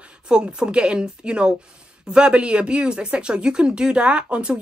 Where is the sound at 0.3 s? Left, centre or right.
Centre.